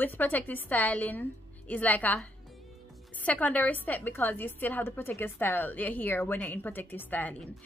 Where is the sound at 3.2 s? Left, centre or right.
Left.